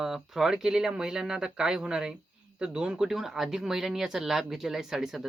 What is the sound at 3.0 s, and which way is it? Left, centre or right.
Speech, centre.